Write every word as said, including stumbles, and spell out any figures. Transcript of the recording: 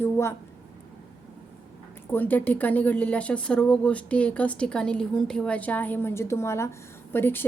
किंवा कोणत्या ठिकाणी घडलेल्या अशा सर्व गोष्टी एकाच ठिकाणी लिहून ठेवायच्या आहे, म्हणजे तुम्हाला परीक्षे.